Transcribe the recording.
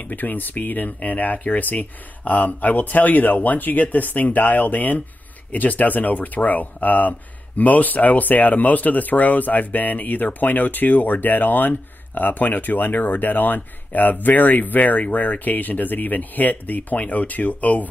Between speed and accuracy. I will tell you though, once you get this thing dialed in, it just doesn't overthrow. I will say out of most of the throws, I've been either 0.02 or dead on, 0.02 under or dead on. Very, very rare occasion does it even hit the 0.02 over.